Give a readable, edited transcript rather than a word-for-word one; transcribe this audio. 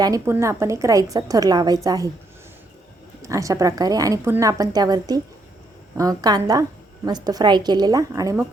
आणि पुन्हा आपण एक राईचा थर लावायचा आहे अशा प्रकारे. आणि पुन्हा आपण त्यावरती कांदा मस्त फ्राय केलेला आणि मग.